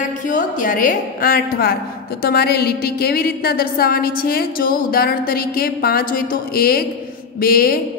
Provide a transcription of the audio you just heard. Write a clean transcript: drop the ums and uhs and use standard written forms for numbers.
નાખ્યો ત્યારે 8 વાર. તો તમારે લીટી કેવી રીતના દર્શાવવાની છે? જો ઉદાહરણ તરીકે 5 હોય તો 1, 2.